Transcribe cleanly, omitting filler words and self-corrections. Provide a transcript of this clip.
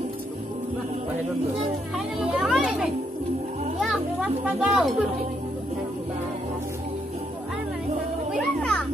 Pahinod.